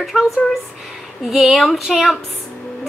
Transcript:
Trousers? Yam Champs.